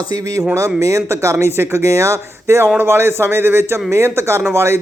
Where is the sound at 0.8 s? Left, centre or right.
Right.